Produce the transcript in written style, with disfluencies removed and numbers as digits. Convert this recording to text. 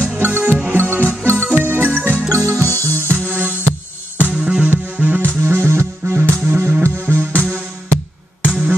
(no speech)